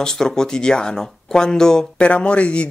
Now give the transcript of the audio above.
Nostro quotidiano, quando per amore di